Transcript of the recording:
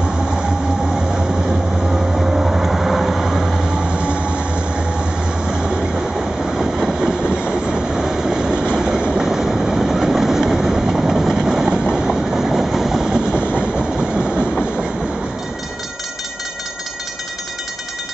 (no speech)